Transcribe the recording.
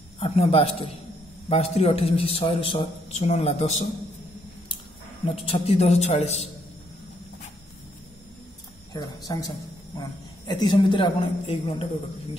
8 9 72, 72 28 ମିଶି 100ରୁ 0 ହେଲା 10, 9 36 10 46 ହେଇଗଲା ସାଙ୍ଗେ ସାଙ୍ଗେ ଗୁଣନ। ଏତିକି ସମୟ ଭିତରେ ଆପଣ ଏଇ ଗୁଣଟା କରିପାରିବେ।